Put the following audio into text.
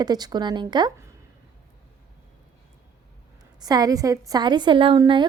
తెచ్చుకున్నాను. ఇంకా శారీస్ ఎలా ఉన్నాయో.